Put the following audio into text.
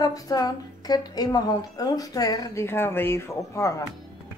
Staan. Ik heb in mijn hand een ster, die gaan we even ophangen.